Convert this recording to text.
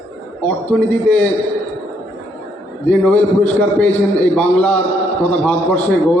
অর্থনীতিতে যে নোবেল পুরস্কার পেয়েছেন এই বাংলার তথা ভারতবর্ষের গৌরব।